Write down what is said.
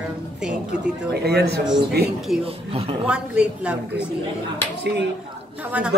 Thank you, Tito. Ay, ayan sa movie. Thank you. One Great Love ko si Si Tama na.